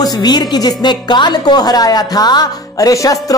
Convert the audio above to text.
उस वीर की जिसने काल को हराया था। अरे शस्त्र।